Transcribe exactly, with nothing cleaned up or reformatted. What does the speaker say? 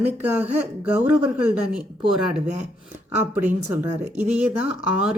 எனக்காக கௌரவர்களுடன் போராடுவேன் அப்படின்னு சொல்கிறாரு. இதையே தான் ஆறு.